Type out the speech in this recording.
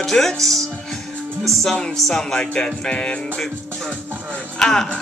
Projects? Something like that, man.